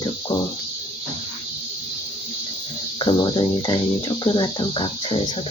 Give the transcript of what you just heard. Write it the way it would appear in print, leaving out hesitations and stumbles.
듣고 그 모든 유다인이 쫓겨났던 각 처에서.